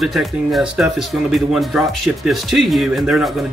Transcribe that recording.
Detecting stuff is going to be the one drop ship this to you, and they're not going to